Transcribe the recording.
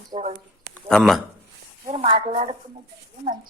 చేయవలసి వచ్చింది. అమ్మా. మీరు మాట్లాడుతున్నదండి మంచి.